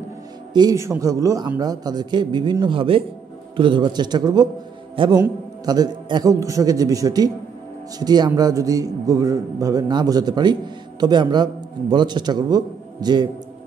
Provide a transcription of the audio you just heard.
এই সংখ্যাগুলো আমরা তাদেরকে বিভিন্নভাবে তুলে ধরবার চেষ্টা করব এবং তাদের একক দশকের যে বিষয়টি সেটি আমরা যদি গভীরভাবে না বোঝাতে পারি তবে আমরা বলার চেষ্টা করব যে।